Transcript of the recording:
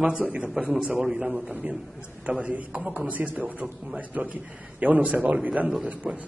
Y después uno se va olvidando también. Estaba así, ¿y cómo conocí a este otro maestro aquí? Y uno se va olvidando después.